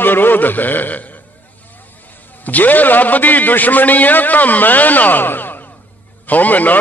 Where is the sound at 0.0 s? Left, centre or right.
Left.